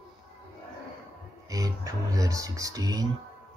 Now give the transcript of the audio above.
8 2 are 16.